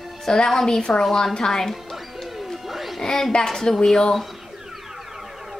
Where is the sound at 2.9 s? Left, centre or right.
Centre.